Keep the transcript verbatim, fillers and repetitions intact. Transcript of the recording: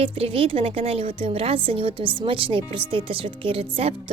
Привіт! Ви на каналі Готуємо Разом. Сьогодні готуємо смачний, простий та швидкий рецепт.